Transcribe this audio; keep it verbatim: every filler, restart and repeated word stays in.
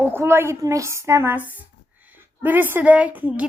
Okula gitmek istemez. Birisi de.